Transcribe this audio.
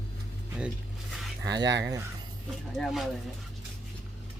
หายากนะเนี่ย หายากมากเลยเนี่ย